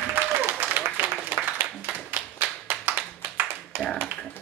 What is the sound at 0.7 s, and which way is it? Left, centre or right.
Applause, right.